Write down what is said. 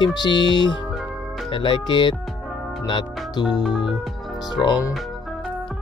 Kimchi, I like it. Not too strong.